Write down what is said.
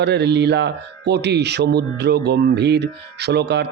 লীলা কোটি সমুদ্র গম্ভীর। শ্লোকার্থ।